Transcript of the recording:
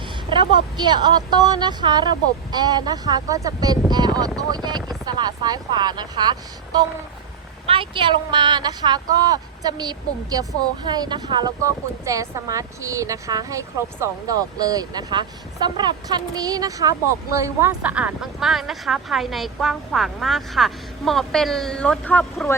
ระบบเกียร์ออโต้นะคะ ระบบแอร์นะคะ ก็จะเป็นแอร์ออโต้แยกอิสระซ้ายขวานะคะ ตรง ป้ายเกียร์ลงมานะคะ ก็จะมีปุ่มเกียร์ four ให้นะคะ แล้วก็กุญแจ smart key นะคะ ให้ครบ 2 ดอกเลยนะคะสำหรับคันนี้นะคะบอกเลยว่าสะอาดมากๆนะคะ ภายในกว้างขวางมากค่ะ เหมาะเป็นรถครอบครัว